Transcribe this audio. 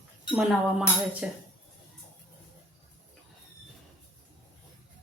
મનાવવામાં આવે છે.